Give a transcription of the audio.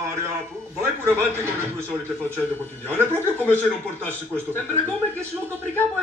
Apu, vai pure avanti con le tue solite faccende quotidiane, proprio come se non portassi questo. Sembra come che il suo copricapo.